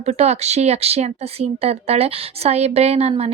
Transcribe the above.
ಬಿಟ್ಟು ಅಕ್ಷಿ ಅಕ್ಷಿ ಅಂತ ಸೀನ್ತಾ ಇರ್ತಾಳೆ. ಸಾಹೇಬ್ರೆ, ನಾನು ಮನೆ.